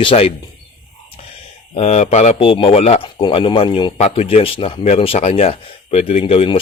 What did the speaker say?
Para po mawala kung ano man yung pathogens na meron sa kanya. Pwede rin gawin mo.